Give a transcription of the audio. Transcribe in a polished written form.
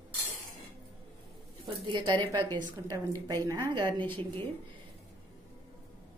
కొద్దిగా కరివేపాకు వేసుకుంటామండి పైన గార్నిషింగ్కి.